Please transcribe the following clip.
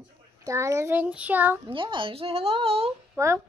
Donovan Show? Yeah, you say hello. Well,